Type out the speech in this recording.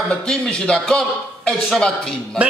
Mettimmoci d'accordo e ce vattimmo.